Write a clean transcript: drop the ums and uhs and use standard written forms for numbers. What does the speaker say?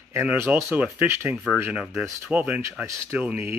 And there's also a fish tank version of this 12-inch I still need.